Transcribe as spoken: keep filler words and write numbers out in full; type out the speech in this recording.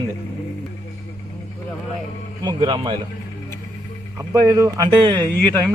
ముగ్గురు అమ్మాయిలు. ముగ్గురు అమ్మాయిలు. అబ్బాయిలు అంటే ఈ టైం.